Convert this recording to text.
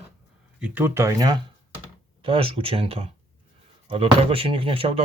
I tutaj, nie? Też ucięto. A do tego się nikt nie chciał.